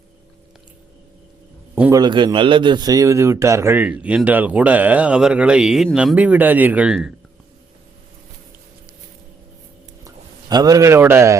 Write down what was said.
உங்களுக்கு நல்லது செய்து விட்டார்கள் என்றால் கூட அவர்களை நம்பிவிடாதீர்கள். அவர்களோட